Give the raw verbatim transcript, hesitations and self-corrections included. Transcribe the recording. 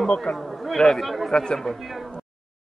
In bocca al lupo. Crepi, grazie a voi.